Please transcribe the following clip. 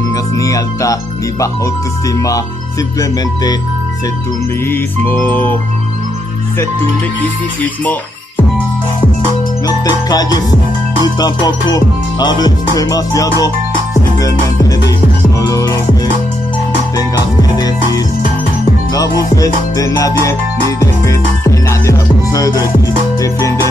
Tengas ni alta ni baja autoestima, simplemente sé tú mismo. Sé tú mismo. No te calles, tú tampoco hables demasiado. Simplemente di solo lo que tengas que decir. No abuses de nadie, ni dejes que nadie abuse de ti. Defiende.